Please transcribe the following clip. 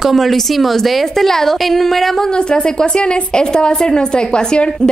Como lo hicimos de este lado, enumeramos nuestras ecuaciones. Esta va a ser nuestra ecuación.